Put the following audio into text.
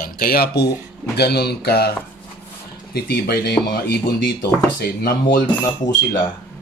Kaya po ganun ka titibay na yung mga ibon dito kasi na-mold na po sila.